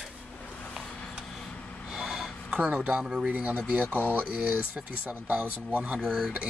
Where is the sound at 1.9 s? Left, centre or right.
Centre.